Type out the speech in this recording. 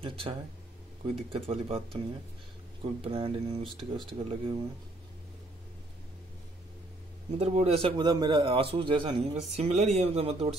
अच्छा है, कोई दिक्कत वाली बात तो नहीं है। कोई brand new sticker लगे हुए हैं। मदरबोर्ड ऐसा मतलब मेरा आसूस जैसा नहीं है, बस सिमिलर ही है, मतलब मदरबोर्ड।